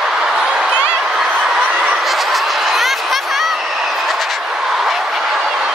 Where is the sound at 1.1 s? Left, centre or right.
Centre.